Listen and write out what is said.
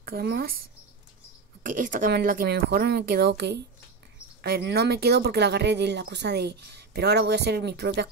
Camas. Ok, esta cama es la que mejor me quedó, ok. A ver, no me quedó porque la agarré de la cosa de... Pero ahora voy a hacer mis propias.